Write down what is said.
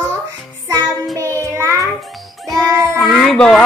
9, 8. Ini bawa.